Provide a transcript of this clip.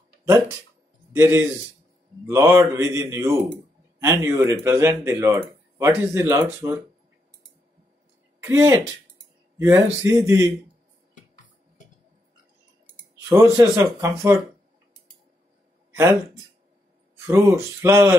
That there is Lord within you and you represent the Lord. What is the Lord's work? Create. You have seen the sources of comfort, health, fruits, flowers.